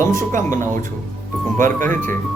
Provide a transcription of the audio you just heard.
તમે શું કામ બનાવો છો? તો કુંભાર કહે છે.